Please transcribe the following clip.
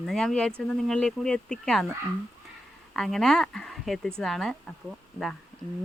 ഞാൻ വിചാരിച്ചൊന്ന് നിങ്ങളിലേക്ക് കൂടി എത്തിക്കാമെന്ന്. അങ്ങനെ എത്തിച്ചതാണ്. അപ്പോൾ ഇതാ.